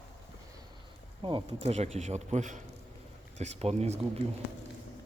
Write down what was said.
O, tu też jakiś odpływ. Ktoś spodnie zgubił.